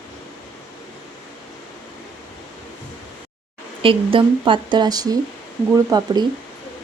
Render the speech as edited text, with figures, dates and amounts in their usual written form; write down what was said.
एकदम पातळ अशी गूळ पापडी.